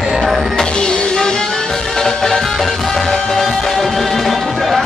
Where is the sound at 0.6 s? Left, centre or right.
Centre.